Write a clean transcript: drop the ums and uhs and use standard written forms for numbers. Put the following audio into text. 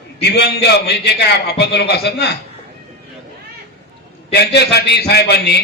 दिव्यांग म्हणजे जे काय अपंग लोक असतात ना, त्यांच्यासाठी साहेबांनी.